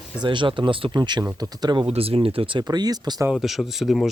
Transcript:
Заїжджати наступним чином. Тобто треба буде звільнити оцей проїзд, поставити, що сюди можна.